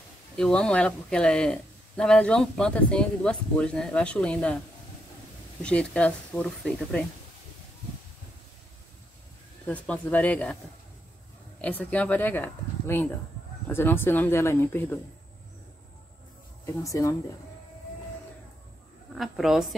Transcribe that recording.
Eu amo ela porque ela é... Na verdade, eu amo planta assim de duas cores, né? Eu acho linda o jeito que elas foram feitas pra mim. Essas plantas variegatas. Essa aqui é uma variegata, linda. Mas eu não sei o nome dela, me perdoe. Eu não sei o nome dela. A próxima.